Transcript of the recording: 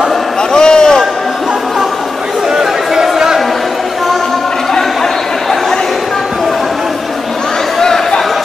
바로!